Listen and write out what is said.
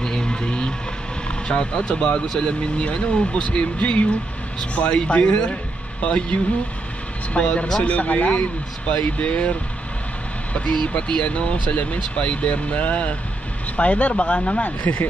Ni MJ. Shout out sa bago salamin ni ano, Boss MJ, you. Spider. Ayu. Bago Spider lang sa salamin. Spider. Pati ano, salamin, spider na. Spider baka naman.